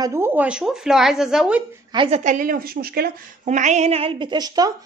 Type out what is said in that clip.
هدوق وأشوف لو عايزه أزود، عايزه تقللي مفيش مشكلة. ومعايا هنا علبة قشطه.